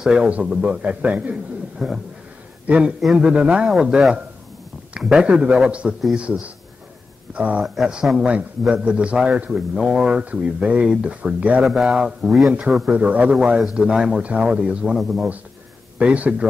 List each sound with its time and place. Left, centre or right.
0.0 s a man's voice: centre
1.8 s a man's voice: centre
2.6 s a man's voice: right
5.0 s a man's voice: centre
7.6 s a man's voice: centre; by 11.6 s right
11.6 s a man's voice: centre
12.9 s a man's voice: centre
15.0 s speech: centre
16.0 s speech: centre